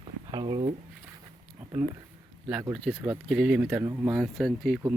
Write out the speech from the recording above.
हळूहळू आपण लागवडीची सुरुवात केलेली आहे मित्रांनो. माणसांची खूप.